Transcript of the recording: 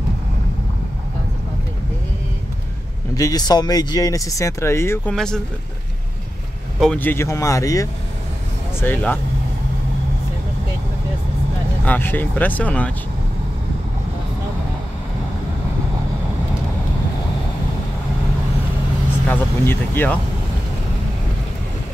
Casa pra vender. Um dia de sol meio-dia aí nesse centro aí, eu começo. Ou um dia de romaria, sei lá. Achei impressionante. Essa casa bonita aqui, ó.